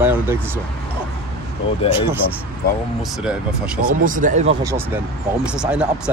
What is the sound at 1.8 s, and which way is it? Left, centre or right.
Speech, centre.